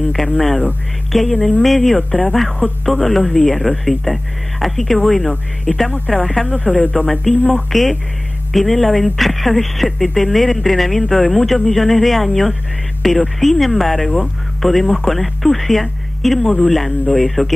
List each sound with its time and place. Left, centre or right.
0.2 s speech: centre
5.7 s speech: centre
6.4 s speech: left
7.1 s speech: centre